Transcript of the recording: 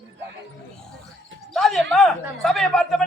தாதியம்மா, சபையை பார்த்த.